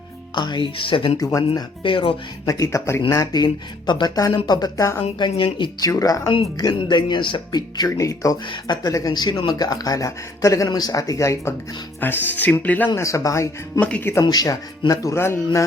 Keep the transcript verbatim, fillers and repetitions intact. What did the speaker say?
Ay seventy-one na. Pero nakita pa rin natin, pabata ng pabata ang kanyang itsura. Ang ganda niya sa picture na ito. At talagang sino mag-aakala, talaga naman sa Ate Guy, pag uh, simple lang nasa bahay, makikita mo siya natural na.